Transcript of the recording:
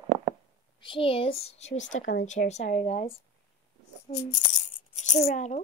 She is. She was stuck on the chair. Sorry, guys. Her rattle.